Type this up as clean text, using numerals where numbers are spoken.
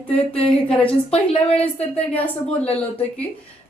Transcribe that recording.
ते ते हे करायचे. पहिल्या वेळेस तर त्यांनी असं बोललेलं होतं की.